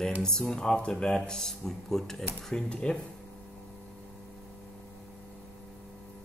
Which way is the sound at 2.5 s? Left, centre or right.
Centre.